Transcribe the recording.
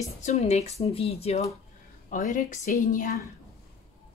Bis zum nächsten Video. Eure Xenia.